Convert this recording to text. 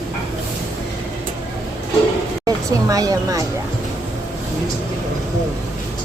Lecheng maya-maya.